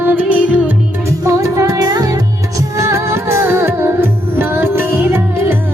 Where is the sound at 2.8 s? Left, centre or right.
Right.